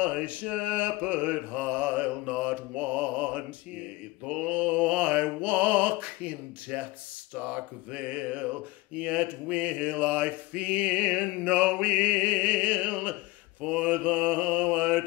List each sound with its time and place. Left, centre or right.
0.0 s mantra: right